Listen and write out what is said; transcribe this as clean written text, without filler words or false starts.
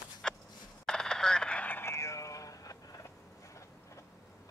DGBO.